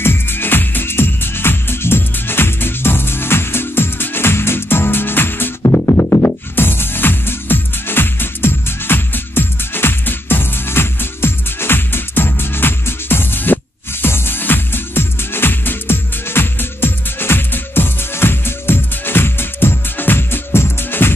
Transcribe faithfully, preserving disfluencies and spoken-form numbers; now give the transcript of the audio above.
(no speech)